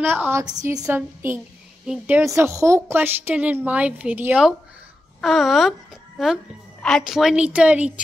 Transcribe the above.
Ask you something. There's a whole question in my video. At 2032.